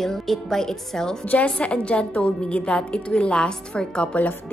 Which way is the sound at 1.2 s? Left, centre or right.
Left.